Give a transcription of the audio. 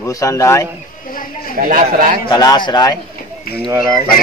Bhushan Rai, Kailash Rai, Ganga Rai.